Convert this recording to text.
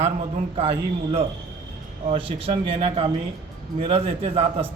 बिहारमधून काही मुलं शिक्षण घेण्याकामी मिरज येथे जात असतात.